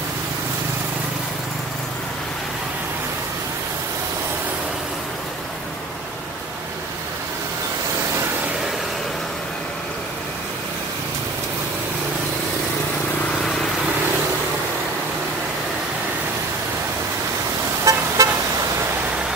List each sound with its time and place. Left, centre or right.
13.4 s vehicle: centre
17.8 s vehicle: right